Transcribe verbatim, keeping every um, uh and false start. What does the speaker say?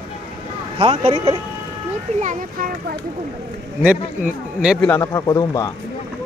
ꯍꯥ, ꯀꯔꯤ ꯀꯔꯤ? ꯅꯦ ꯄꯤꯂꯥꯅ ꯐꯥꯔꯛꯄ ꯑꯗꯨꯒꯨꯝꯕ꯫ ꯅꯦ ꯅꯦ ꯄꯤꯂꯥꯅ ꯐꯥꯔꯛꯄ ꯑꯗꯨꯒꯨꯝꯕ।